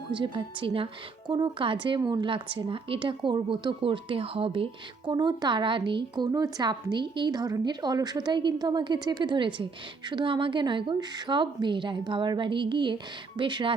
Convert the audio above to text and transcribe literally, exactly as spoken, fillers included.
খুঁজে পাচ্ছি না, কোনো কাজে মন লাগছে না, এটা করবো তো করতে হবে, কোনো তাড়া নেই, কোনো চাপ নেই, এই ধরনের অলসতাই কিন্তু আমাকে চেপে ধরেছে। শুধু আমাকে নয় গো, সব মেয়েরাই বাবার বাড়ি গিয়ে বেশ রাত।